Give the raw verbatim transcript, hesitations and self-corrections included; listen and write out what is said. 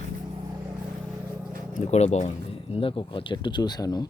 ఇది కూడా బాగుంది. ఇందాక ఒక చెట్టు చూశాను.